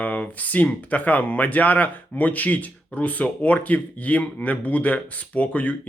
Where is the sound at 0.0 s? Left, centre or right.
Left.